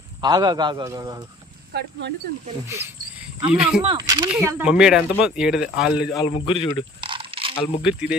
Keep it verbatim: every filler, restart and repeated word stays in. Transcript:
ఆగా ఆగా ఆగా ఆగా. కడుపు మండుతుంది తెలుసు. అమ్మ, అమ్మ, ముందు వెళ్దాం. మమ్మీ, ఈడ ఎంతమంది? ఏడు వాళ్ళు వాళ్ళ ముగ్గురు చూడు, వాళ్ళ ముగ్గురు తినే.